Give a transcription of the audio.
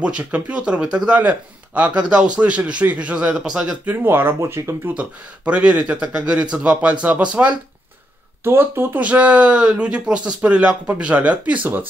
Рабочих компьютеров и так далее. А когда услышали, что их еще за это посадят в тюрьму, а рабочий компьютер проверить это, как говорится, два пальца об асфальт, то тут уже люди просто с переляку побежали отписываться.